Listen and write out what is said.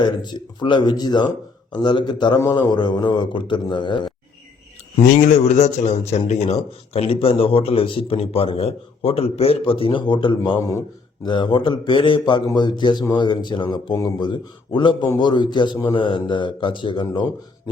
இருந்துச்சு. ஃபுல்லாக வெஜ்ஜு தான். அந்த அளவுக்கு தரமான ஒரு உணவை கொடுத்துருந்தாங்க. நீங்களே விருதாச்சலம் சென்றீங்கன்னா கண்டிப்பாக இந்த ஹோட்டலை விசிட் பண்ணி பாருங்கள். ஹோட்டல் பேர் பார்த்தீங்கன்னா ஹோட்டல் மாமு. இந்த ஹோட்டல் பேரே பார்க்கும்போது வித்தியாசமாக இருந்துச்சு. நாங்கள் போகும்போது உள்ளே போகும்போது ஒரு வித்தியாசமான அந்த காட்சியை கண்டோம்.